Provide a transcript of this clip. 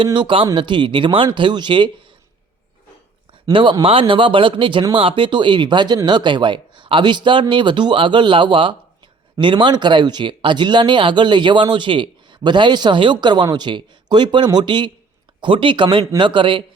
નું કામ નથી, નિર્માણ થયું છે. માં નવા બાળકને જન્મ આપે તો એ વિભાજન ન કહેવાય. આ વિસ્તારને વધુ આગળ લાવવા નિર્માણ કરાયું છે. આ જિલ્લાને આગળ લઈ જવાનો છે. બધાએ સહયોગ કરવાનો છે. કોઈ પણ મોટી ખોટી કમેન્ટ ન કરે.